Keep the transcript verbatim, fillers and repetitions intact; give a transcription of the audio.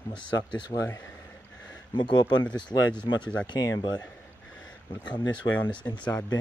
I'm gonna suck this way. I'm gonna go up under this ledge as much as I can, but I'm gonna come this way on this inside bend.